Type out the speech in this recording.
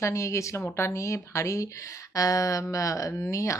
নিয়ে গিয়েছিলাম, ওটা নিয়ে ভারী নিয়ে।